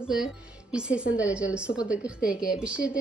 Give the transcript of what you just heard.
180 dərəcəli sobada 40 dəqiqəyə bişirdim.